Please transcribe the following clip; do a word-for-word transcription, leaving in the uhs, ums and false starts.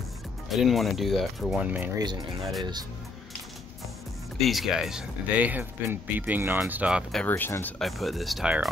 I didn't want to do that for one main reason, and that is these guys. They have been beeping nonstop ever since I put this tire